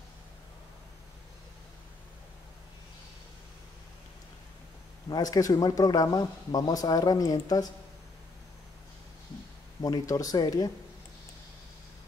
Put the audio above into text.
Una vez que subimos el programa, vamos a herramientas, monitor serie.